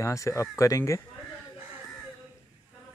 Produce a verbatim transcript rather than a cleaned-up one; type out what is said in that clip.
यहाँ से अप करेंगे।